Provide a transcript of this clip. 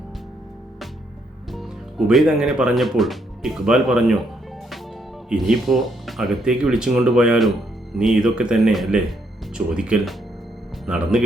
ഉബൈദ് അങ്ങനെ പറഞ്ഞപ്പോൾ ഇക്ബാൽ പറഞ്ഞു, ഇനിയിപ്പോൾ അകത്തേക്ക് വിളിച്ചും കൊണ്ടുപോയാലും നീ ഇതൊക്കെ തന്നെ അല്ലേ ചോദിക്കൽ, നടന്നു.